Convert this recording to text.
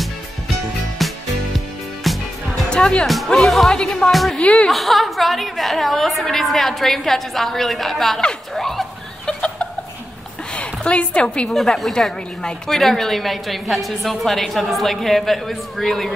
Tavia, what are you writing in my review? I'm writing about how awesome it is and how dream catchers aren't really that bad after all. Please tell people that we don't really make We don't really make dream catchers or plait each other's leg hair, but it was really,